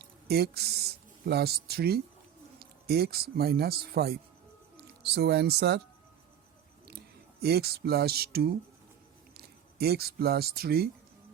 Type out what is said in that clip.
X plus 3, x minus 5. So answer x plus 2, x plus 3.